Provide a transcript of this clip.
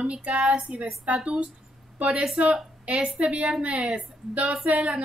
Y de estatus. Por eso, este viernes 12 de la